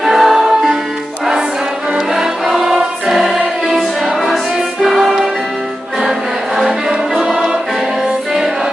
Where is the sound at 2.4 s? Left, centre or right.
Centre.